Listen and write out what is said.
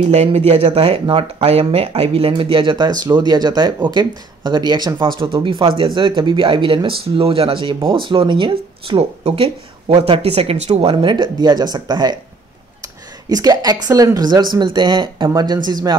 Line में दिया जाता है, not IM में, IV line में दिया जाता है, स्लो दिया जाता है। ओके, अगर रिएक्शन फास्ट हो तो भी फास्ट दिया जाता है, कभी भी IV line में स्लो जाना चाहिए, बहुत स्लो नहीं है, slow. Okay, और 30 seconds to 1 minute दिया जा सकता है। इसके एक्सेलेंट रिजल्ट्स मिलते हैं इमरजेंसीज में।